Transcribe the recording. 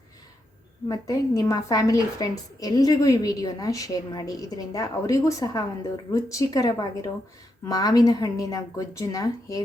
ಮತ್ತು ನಿಮ್ಮ family, friends ಎಲ್ರಿಗೂ ಈ ವಿಡಿಯೋನ ಶೇರ್ ಮಾಡಿ. ಇದರಿಂದ ಅವರಿಗೂ ಸಹ ಒಂದು ರುಚಿಕರವಾಗಿರೋ ಮಾವಿನ ಹಣ್ಣಿನ ಗೊಜ್ಜನ್ನ ಹೇಗೆ.